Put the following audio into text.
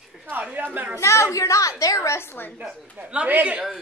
No, dude, I'm better. No, you're not. They're wrestling. No, no. Let me get.